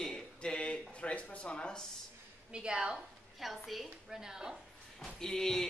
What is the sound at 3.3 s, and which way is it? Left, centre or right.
Speech, centre.